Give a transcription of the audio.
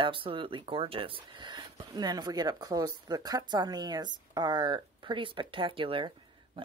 Absolutely gorgeous. And then if we get up close, the cuts on these are pretty spectacular. Let